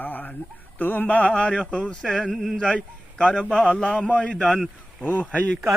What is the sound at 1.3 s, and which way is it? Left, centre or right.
Speech, left.